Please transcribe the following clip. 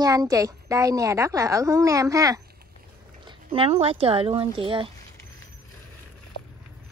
Nha anh chị, đây nè, đất là ở hướng nam ha. Nắng quá trời luôn anh chị ơi.